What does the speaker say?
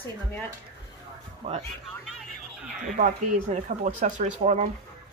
Seen them yet, but I bought these and a couple accessories for them.